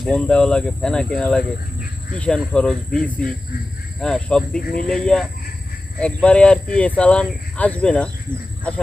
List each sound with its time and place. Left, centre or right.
0.0 s speech: centre